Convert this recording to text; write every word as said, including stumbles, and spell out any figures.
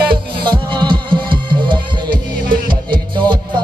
มา รถติดปฏิจร